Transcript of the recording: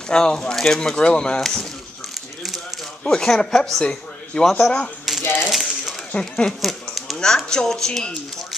Oh, gave him a gorilla mask. Ooh, a can of Pepsi. You want that out? Yes. Nacho cheese.